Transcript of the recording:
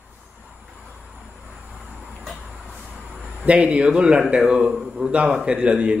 දැන් ඉතින් ඔයගොල්ලන්ට රුදාවක් හැදිලා තියෙන්නේ.